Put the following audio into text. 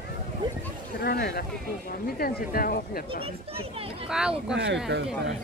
Drone lähti kuvaan. Miten sitä ohjataan nyt? Kaukosäätimellä.